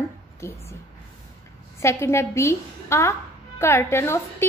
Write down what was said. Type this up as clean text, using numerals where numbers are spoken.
kg. Second है B, a carton of tea.